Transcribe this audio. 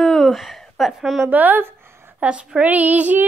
But from above, that's pretty easy.